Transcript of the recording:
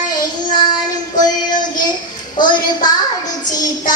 എങ്ങാനും കൊള്ളുകിൽ ഒരുപാടു ചീത്ത.